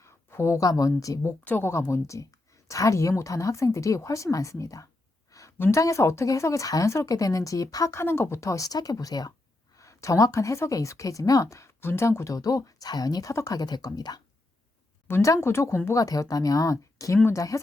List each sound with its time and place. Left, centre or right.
0.0 s speech: left
1.5 s speech: left
1.9 s speech: left
5.3 s a sound: left
5.7 s speech: left
7.9 s speech: left
9.7 s speech: left
13.6 s speech: left
15.0 s speech: left